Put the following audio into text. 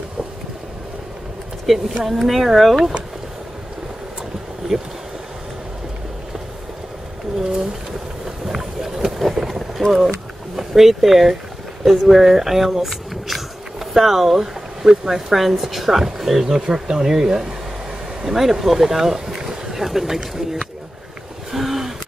It's getting kind of narrow. Yep. Whoa. Whoa. Right there is where I almost fell with my friend's truck. There's no truck down here yet. They might have pulled it out. It happened like 20 years ago.